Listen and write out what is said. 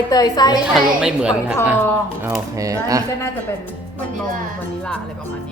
เตยไส้ ไม่ใช่ไม่เหมือนค่ะ ฝอยทอง อ่ะโอเค แล้วอัน อ่ะ นี้ก็น่าจะเป็นนมวานิลาอะไรประมาณนี้